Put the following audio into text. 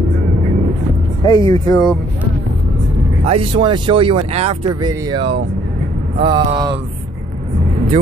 Hey YouTube, I just want to show you an after video of